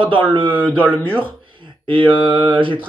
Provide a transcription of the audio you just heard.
Dans le mur. Et j'ai